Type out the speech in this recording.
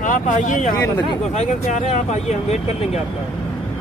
आप आइए यहाँ पर, गोसाईगंज से आ रहे हैं, आप आइए, हम वेट कर लेंगे आपका।